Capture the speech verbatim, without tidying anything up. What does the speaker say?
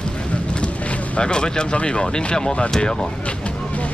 来，阁有欲点啥物无？恁点无来卖啊无？